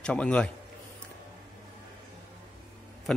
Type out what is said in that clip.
Cho mọi người. Phần.